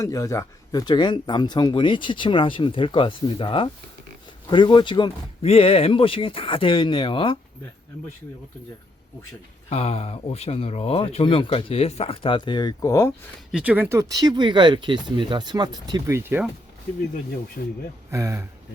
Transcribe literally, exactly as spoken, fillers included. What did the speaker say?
여자, 이쪽엔 남성분이 취침을 하시면 될 것 같습니다. 그리고 지금 위에 엠보싱이 다 되어 있네요. 네, 엠보싱 이것도 이제 옵션입니다. 아, 옵션으로 네, 조명까지 싹 다 되어 있고, 이쪽엔 또 티비가 이렇게 있습니다. 스마트 티비죠. 티비도 이제 옵션이고요. 예.